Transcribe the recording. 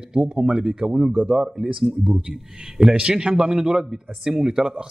طوب هم اللي بيكونوا الجدار اللي اسمه البروتين. ال 20 حمض امينو دولت بيتقسموا لثلاث.